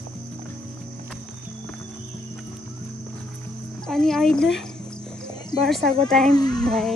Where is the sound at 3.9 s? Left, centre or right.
Centre.